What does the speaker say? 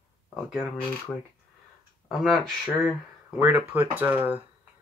I'll get them really quick. I'm not sure where to put.